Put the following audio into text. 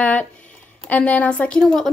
And then I was like, you know what? Let